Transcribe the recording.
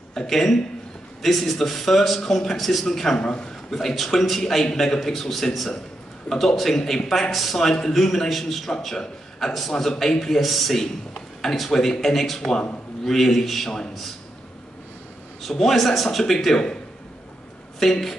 Again, this is the first compact system camera with a 28 megapixel sensor, adopting a backside illumination structure at the size of APS-C, and it's where the NX1 really shines. So why is that such a big deal? Think